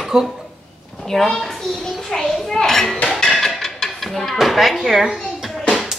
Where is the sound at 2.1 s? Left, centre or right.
Centre.